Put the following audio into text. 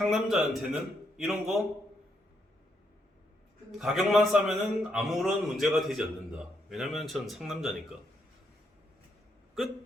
상남자한테는 이런 거 가격만 싸면은 아무런 문제가 되지 않는다. 왜냐면 전 상남자니까. 끝.